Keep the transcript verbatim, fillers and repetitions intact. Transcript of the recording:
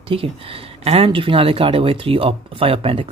ठीक है। एंड जो फिनाले कार्ड है वो है three of five of pentacles.